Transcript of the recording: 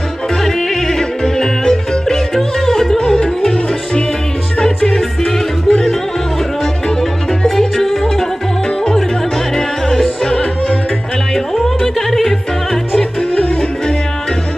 Care umblă prin tot locul și-și face singur norocul. Zice o vorbă mare așa, ăla-i om care face cum vrea.